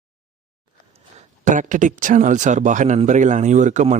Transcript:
Tractor Tech channel சார்பாக நண்பர்கள் அனைவருக்கும்.